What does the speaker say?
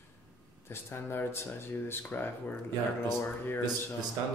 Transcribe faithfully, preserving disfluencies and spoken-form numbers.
The standards, as you described, were are Yeah, this- lower here. so. This, The standards.